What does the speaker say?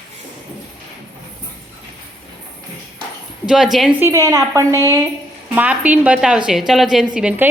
જો જેન્સીબેન આપણને માપીને બતાવશે. ચલો જેન્સીબેન, કઈ?